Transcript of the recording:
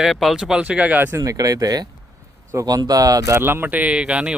పలుచ పలుచగా కాసింది ఇక్కడైతే. సో కొంత ధరలమ్మటి కానీ.